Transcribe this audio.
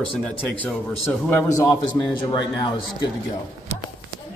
Person that takes over. So whoever's office manager right now is good to go.